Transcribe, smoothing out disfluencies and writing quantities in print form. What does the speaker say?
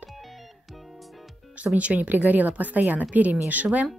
Чтобы ничего не пригорело, постоянно перемешиваем.